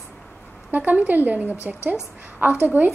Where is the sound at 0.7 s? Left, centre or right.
Right.